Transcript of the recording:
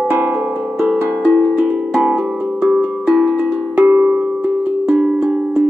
(no speech)